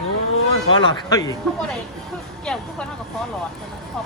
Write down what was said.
โอ้ย ขอหลอดเขาอีก เขาบ่ได้คือแก้วคือเพิ่น เฮาก็ขอหลอดเพิ่น ขอ